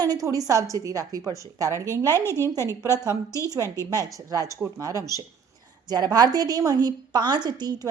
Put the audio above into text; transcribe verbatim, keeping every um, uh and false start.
તેણે થોડી સાવચેતી રાખવી પડશે, કારણ કે ઇંગ્લેન્ડની ટીમ તેની પ્રથમ T twenty match રાજકોટમાં રમશે, જ્યારે ભારતીય ટીમ અહીં પાંચ ટી.